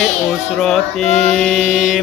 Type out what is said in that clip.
Usrati.